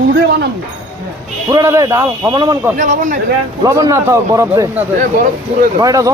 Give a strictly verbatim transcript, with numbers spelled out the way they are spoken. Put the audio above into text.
পুরোটা দে, ডাল সমান সমান কর। লবণ না থাক, বরফ দে। নয়টা।